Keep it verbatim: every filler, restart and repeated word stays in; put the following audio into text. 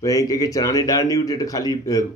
તો એ કહે કે ચણાની દાળ નહીં ઉઠે તો ખાલી.